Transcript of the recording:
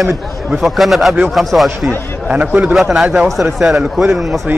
وبيفكرنا بقبل يوم 25. إحنا كل دلوقتي أنا عايز أوصل رسالة لكل المصريين.